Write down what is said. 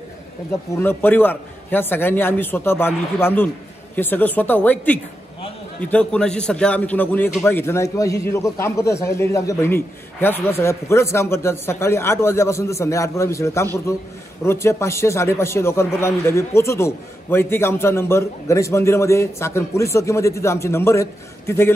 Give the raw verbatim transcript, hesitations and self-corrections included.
त्यांचा पूर्ण परिवार, ह्या सगळ्यांनी आम्ही स्वतः बांधिलकी बांधून हे सगळं स्वतः वैयक्तिक, इथं कुणाची सध्या आम्ही कुणाकुणी एक रुपया घेतला नाही. किंवा ही जी लोकं काम करतात, सगळ्या लेडीज आमच्या बहिणी, ह्या सुद्धा सगळ्या फुकटच काम करतात. सकाळी आठ वाजल्यापासून तर संध्याकाळी आठपर्यंत आम्ही सगळं काम करतो. रोजचे पाचशे साडेपाचशे लोकांपर्यंत आम्ही डबे पोचवतो. वैयक्तिक आमचा नंबर गणेश मंदिरामध्ये, चाकण पोलीस चौकीमध्ये तिथे आमचे नंबर आहेत, तिथे गेले.